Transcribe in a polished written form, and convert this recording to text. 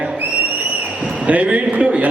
ದಯವಿಟ್ಟು.